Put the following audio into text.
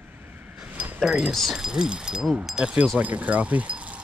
There he is. There you go. That feels like a crappie.